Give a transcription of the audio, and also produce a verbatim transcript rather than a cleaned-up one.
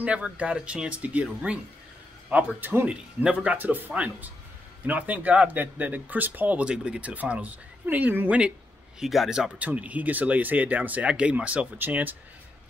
Never got a chance to get a ring. Opportunity. Never got to the finals. You know, I thank God that, that Chris Paul was able to get to the finals. Even though he didn't win it, he got his opportunity. He gets to lay his head down and say, I gave myself a chance.